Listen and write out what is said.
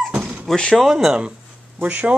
We're showing them. We're showing.